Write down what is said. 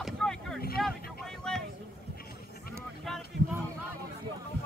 Striker, Gavin, you're way late. You gotta be.